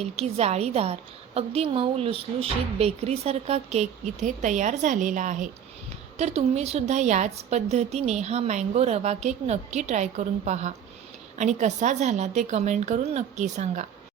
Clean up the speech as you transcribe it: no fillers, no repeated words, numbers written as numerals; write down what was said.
की जाळीदार, अगदी मऊ लुसलुशीत बेकरीसारखा केक इथे तयार झालेला आहे. तर तुम्हीसुद्धा याच पद्धतीने हा मँगो रवा केक नक्की ट्राय करून पहा आणि कसा झाला ते कमेंट करून नक्की सांगा.